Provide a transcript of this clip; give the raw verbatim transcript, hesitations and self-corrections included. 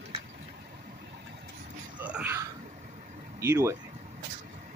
Eat away.